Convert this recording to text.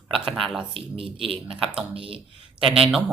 ลัคนาราศีมีนเองนะครับ ตรงนี้แต่ในโน้ม